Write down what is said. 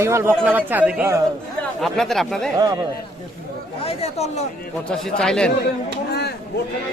বকনা বাচ্চা দেখি আপনাদের 85 চাইলেন।